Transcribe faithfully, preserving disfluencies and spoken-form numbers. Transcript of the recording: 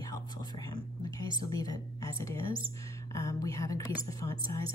Helpful for him. Okay, so leave it as it is. Um, we have increased the font size.